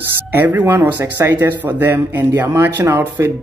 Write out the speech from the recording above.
Everyone was excited for them and their matching outfit.